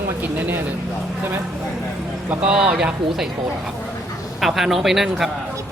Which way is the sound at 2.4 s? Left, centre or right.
Centre.